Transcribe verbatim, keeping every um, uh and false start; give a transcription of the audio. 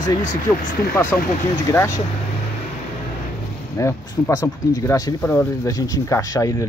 Fazer isso aqui, eu costumo passar um pouquinho de graxa, né? Eu costumo passar um pouquinho de graxa ali para a hora da gente encaixar ele.